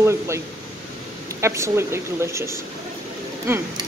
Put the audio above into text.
Absolutely, absolutely delicious.